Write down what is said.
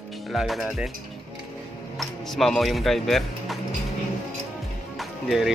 Alaga natin. Si Mamaw yung driver. Jerry.